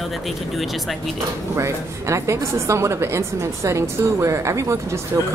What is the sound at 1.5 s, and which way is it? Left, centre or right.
A woman's voice, right.